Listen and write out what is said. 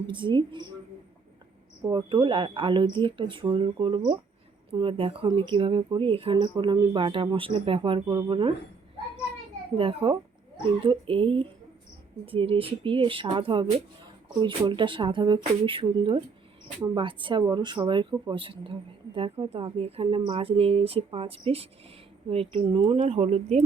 সবজি, পটল আর আলু দিয়ে একটা ঝোল করব। তোমরা দেখো আমি কিভাবে করি। এখানে কোনো আমি বাটা মশলা ব্যবহার করব না। দেখো কিন্তু এই যে রেসিপি এর স্বাদ হবে, খুবই ঝোলটা স্বাদ হবে, খুবই সুন্দর, বাচ্চা বড় সবাই খুব পছন্দ হবে। দেখো তো আমি এখানে মাছ নিয়ে নিয়েছি 5 পিস। এবার একটু নুন আর হলুদ দিয়ে।